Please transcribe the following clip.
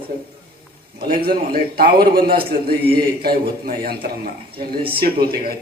मला एक जण म्हणलं, टावर बंद असले तर हे काय होत नाही यंत्रणा, त्याला सेट होते काय.